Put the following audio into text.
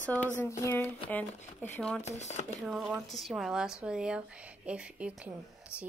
In here, and if you want to see my last video, if you can see.